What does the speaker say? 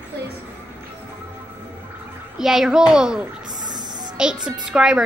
Please. Yeah, your whole 8 subscribers.